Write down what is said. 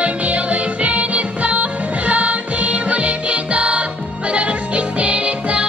Милый женится, крапива лепета, по дорожке стелется.